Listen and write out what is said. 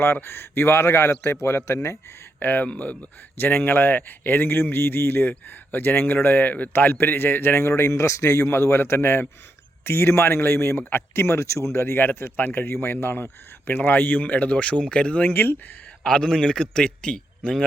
വിവാദകാലത്തെ പോലെ തന്നെ ജനങ്ങളെ ഏതെങ്കിലും രീതിയിൽ ജനങ്ങളുടെ ഇൻട്രസ്റ്റിനെയും അതുപോലെ തന്നെ തീരുമാനങ്ങളെയും അട്ടിമറിച്ചുകൊണ്ട് അധികാരത്തിലെത്താൻ കഴിയുമോ എന്നാണ് പിണറായിയും ഇടതുപക്ഷവും കരുതുന്നതെങ്കിൽ അത് നിങ്ങൾക്ക് തെറ്റി. നിങ്ങൾ.